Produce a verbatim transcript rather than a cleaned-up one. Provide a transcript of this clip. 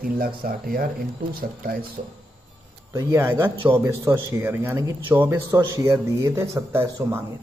तीन लाख साठ हजार इंटू सत्ताईस सौ, तो ये आएगा चौबीस सौ शेयर, यानी कि चौबीस सौ शेयर दिए थे, सत्ताईस सौ मांगे।